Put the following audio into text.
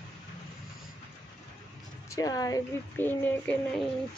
चाय भी पीने के नहीं।